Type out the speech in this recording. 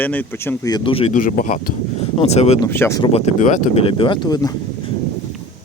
На відпочинку є дуже і дуже багато. Ну, це видно в час роботи бювету, біля бювету видно.